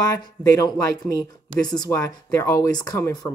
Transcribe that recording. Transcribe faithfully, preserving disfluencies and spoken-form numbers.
They don't like me. This is why they're always coming for me.